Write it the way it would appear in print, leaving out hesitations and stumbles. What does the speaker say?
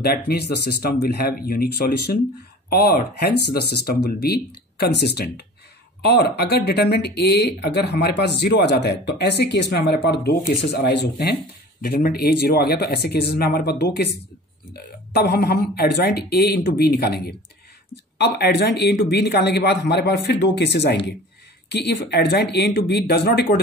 That means the system will have unique solution और hence the system will be consistent. और अगर determinant A अगर हमारे पास zero आ जाता है तो ऐसे केस में हमारे पास दो केसेस अराइज होते हैं। Determinant A zero आ गया तो ऐसे केसेस में हमारे पास दो केस, तब हम adjoint A into B निकालेंगे। अब adjoint A into B निकालने के बाद हमारे पास फिर दो केसेस आएंगे कि if adjoint A into B does not equal to